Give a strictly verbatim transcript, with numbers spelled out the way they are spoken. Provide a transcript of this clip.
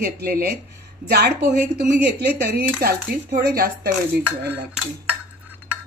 घेतलेले आहेत. जाड पोहे तुम्ही घेतले तरीही चालतील, थोडे जास्त वेळ भिजवायला लागतील.